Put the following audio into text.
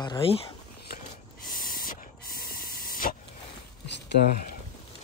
Ahí. Está.